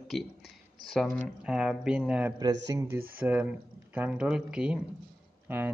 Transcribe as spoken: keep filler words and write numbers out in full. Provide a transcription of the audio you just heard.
Key. So um, I have been uh, pressing this um, control key and.